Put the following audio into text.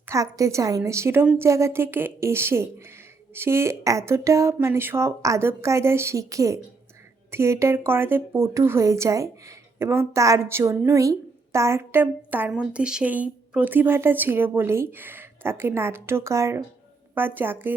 থাকতে চায় না। সেরম জায়গা থেকে এসে সে এতটা মানে সব আদব কায়দা শিখে থিয়েটার করাতে পটু হয়ে যায় এবং তার জন্যই তার মধ্যে সেই প্রতিভাটা ছিল বলেই তাকে নাট্যকার বা যাকে।